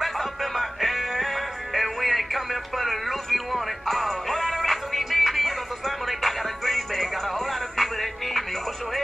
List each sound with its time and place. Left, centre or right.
0.0 s music: centre